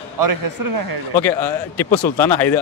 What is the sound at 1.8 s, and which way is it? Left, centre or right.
Speech, centre.